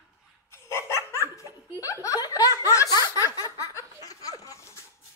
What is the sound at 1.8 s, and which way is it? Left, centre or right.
Laughter, left.